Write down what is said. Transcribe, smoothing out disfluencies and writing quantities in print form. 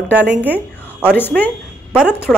डालेंगे और इसमें बर्फ़ थोड़ा।